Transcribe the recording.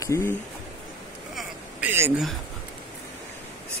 Aqui. Pega.